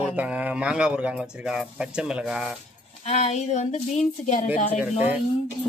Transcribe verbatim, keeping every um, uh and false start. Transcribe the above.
கொடுத்தாங்க. மாங்காய் ஊறுகாய் அங்கே வச்சிருக்கா, பச்சை மிளகாய். ஆ, இது வந்து பீன்ஸ் கேரட் அரை கிலோ, இஞ்சி.